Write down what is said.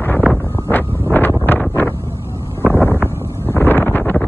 (no speech)